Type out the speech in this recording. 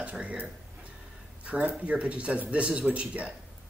Right here. Current year pitching stats, this is what you get.